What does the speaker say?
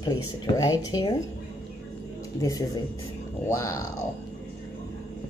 Place it right here. This is it. Wow.